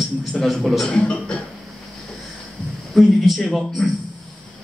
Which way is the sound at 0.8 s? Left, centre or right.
Centre.